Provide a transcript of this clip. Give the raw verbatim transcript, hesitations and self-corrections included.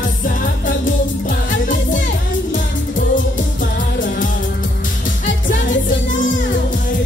Sa tagumpay, Everybody say! Man o umaraw. At dyan na sila!